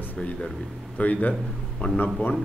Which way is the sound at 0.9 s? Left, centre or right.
Left.